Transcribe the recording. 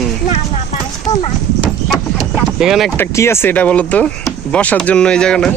না না, পারতো না। এখানে একটা কি আছে এটা বলো তো, বসার জন্য এই জায়গাটা।